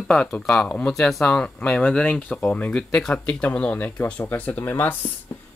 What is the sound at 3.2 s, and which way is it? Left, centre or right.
Speech, centre.